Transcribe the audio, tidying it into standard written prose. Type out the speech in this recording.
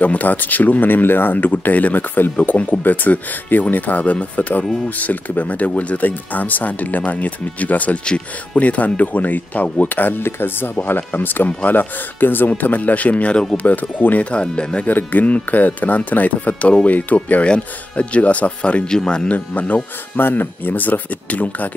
አትችሉም። እኔም ለአንድ ጉዳይ ለመክፈል በቆምኩበት ይህ ሁኔታ በመፈጠሩ ስልክ በመደወል 951ን ለማግኘትም እጅግ አሰልቺ ሁኔታ እንደሆነ ይታወቃል። ከዛ በኋላ ከ5 ቀን በኋላ ገንዘቡ ተመላሽ የሚያደርጉበት ሁኔታ አለ። ነገር ግን ከትናንትና የተፈጠረው በኢትዮጵያውያን እጅግ አሳፋሪ እንጂ ማንም ነው ማንም የመዝረፍ እድሉን ካገኘ።